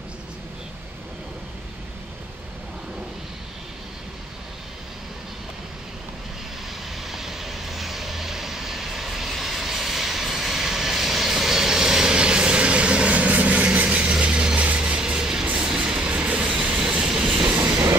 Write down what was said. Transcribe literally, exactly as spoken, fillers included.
Ist das nicht.